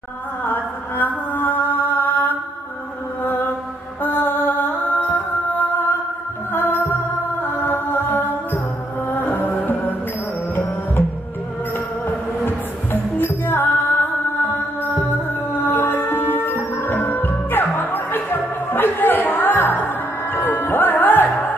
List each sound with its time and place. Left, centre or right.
0.5 s mantra: left
4.0 s music: left
12.4 s music: left
15.6 s music: left